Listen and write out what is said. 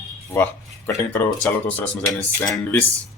વાહ, કટિંગ કરો. ચાલો તો સરસ મજાની સેન્ડવિચ.